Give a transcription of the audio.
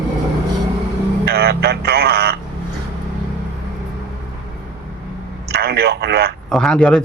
ตัด 25 หางเดียวเพิ่นว่า เอาหางเดียวเลย